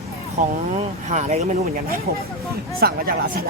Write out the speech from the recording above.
ของหาอะไรก็ไม่รู้เหมือนกันนะผม สั่งมาจากลาซาด้า